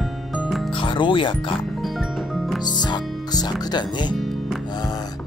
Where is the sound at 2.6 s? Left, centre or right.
Centre.